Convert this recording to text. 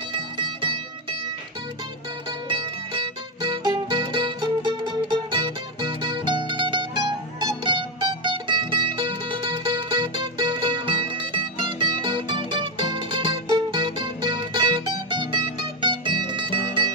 (no speech)